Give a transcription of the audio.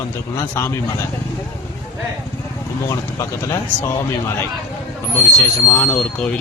வந்திருக்கோம்னா சாமிமலை, கும்பகோணத்து பக்கத்தில் சுவாமிமலை, ரொம்ப விசேஷமான ஒரு கோவில்.